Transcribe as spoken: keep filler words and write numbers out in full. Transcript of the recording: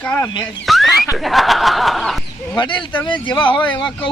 કાળા મેચ. વડીલ, તમે જેવા હોય એવા કહું.